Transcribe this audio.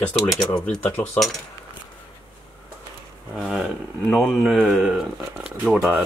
Storlekar av vita klossar. Någon låda.